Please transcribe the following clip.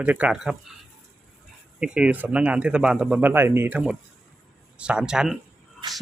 รรยากาศครับ นี่คือสำนักงานเทศบาลตำบลบ้านไร่มีทั้งหมด3ชั้น